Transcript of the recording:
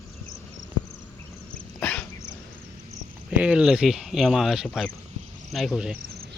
પહેલેથી એમ આવે છે પાઇપ નાખ્યું છે.